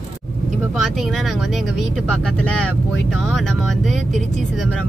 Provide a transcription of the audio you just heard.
இப்போ பார்த்தீங்கன்னா நாங்கள் வந்து எங்கள் வீட்டு பக்கத்தில் போயிட்டோம். நம்ம வந்து திருச்சி சிதம்பரம்.